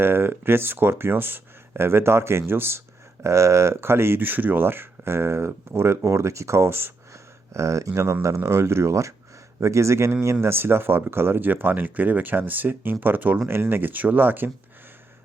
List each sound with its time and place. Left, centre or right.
0.0 s speech: right
3.2 s speech: right
7.5 s speech: right